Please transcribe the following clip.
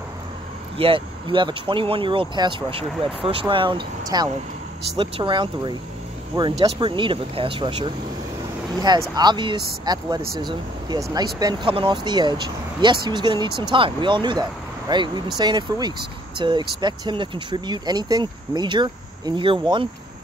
Yet you have a 21-year-old pass rusher who had first-round talent, slipped to round 3. We're in desperate need of a pass rusher. He has obvious athleticism. He has nice bend coming off the edge. Yes, he was going to need some time. We all knew that, right? We've been saying it for weeks. To expect him to contribute anything major in year one,